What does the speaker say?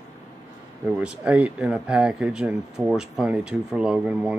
There was 8 in a package, and 4 is plenty, 2 for Logan, 1